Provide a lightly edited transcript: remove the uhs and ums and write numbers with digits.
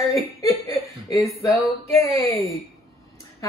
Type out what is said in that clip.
It's okay.